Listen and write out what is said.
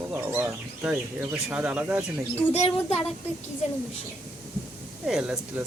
ও বাবা, তাই? এর স্বাদ আলাদা আছে নাকি? দুধের মধ্যে আর একটা কি যেন মেশায়। এই এলাচ টেলাচ।